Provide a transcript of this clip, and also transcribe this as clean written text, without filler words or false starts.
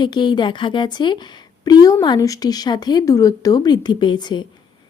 থেকেই দেখা গেছে প্রিয় মানুষটির সাথে দূরত্ব বৃদ্ধি পেয়েছে।